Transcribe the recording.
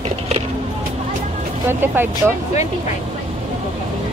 25 to? 25.